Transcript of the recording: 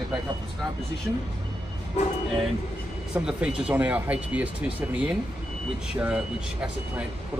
Back up to the start position, and some of the features on our HBS 270N, which Assetplant put